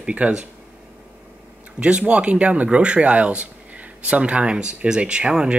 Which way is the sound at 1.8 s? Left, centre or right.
Right.